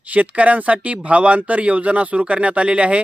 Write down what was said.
शेतकऱ्यांसाठी भावांतर योजना सुरू करण्यात आलेली आहे.